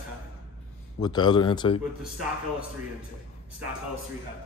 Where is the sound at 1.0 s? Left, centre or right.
Centre.